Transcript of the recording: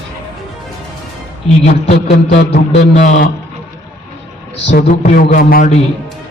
ಈಗಿರ್ತಕ್ಕಂಥ ದುಡ್ಡನ್ನು ಸದುಪಯೋಗ ಮಾಡಿ.